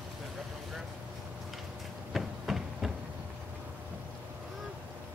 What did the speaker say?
Right there on the ground.